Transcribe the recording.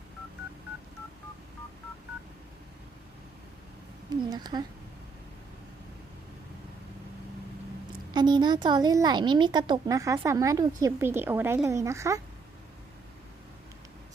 นี่นะคะ อันนี้หน้าจอลื่นไหลไม่มีกระตุกนะคะ สามารถดูคลิปวิดีโอได้เลยนะคะ